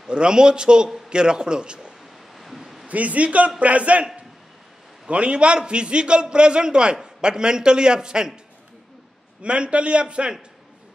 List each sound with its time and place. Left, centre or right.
0.0 s a man's voice: right
2.3 s a sound: centre
2.9 s a man's voice: right; by 8.3 s centre
9.4 s a man's voice: right